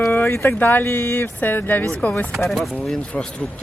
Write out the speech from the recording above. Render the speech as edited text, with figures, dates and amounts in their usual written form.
і так далі. Все для військової сфери. Інфраструктура.